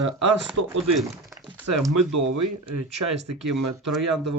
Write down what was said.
А101 це медовий чай з таким трояндовим.